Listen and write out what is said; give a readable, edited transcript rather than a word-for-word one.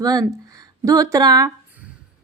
धोतरा.